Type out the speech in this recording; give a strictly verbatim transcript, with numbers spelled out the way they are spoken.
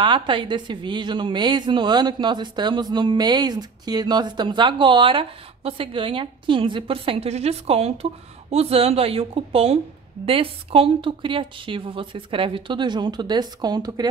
Data aí desse vídeo, no mês e no ano que nós estamos, no mês que nós estamos agora, você ganha quinze por cento de desconto usando aí o cupom Desconto Criativo. Você escreve tudo junto, Desconto Criativo.